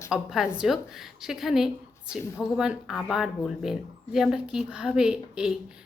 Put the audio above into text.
অভ্যাস যোগ, সেখানে ভগবান আবার বলবেন যে আমরা কিভাবে এই